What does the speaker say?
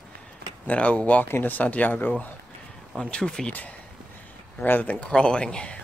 That I will walk into Santiago on 2 feet rather than crawling.